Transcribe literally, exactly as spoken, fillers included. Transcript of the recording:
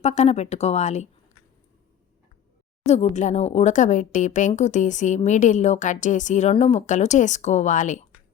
పక్కన పెట్టుకోవాలి. ఐదు గుడ్లను ఉడకబెట్టి పెంకు తీసి మిడిల్లో కట్ చేసి రెండు ముక్కలు చేసుకోవాలి.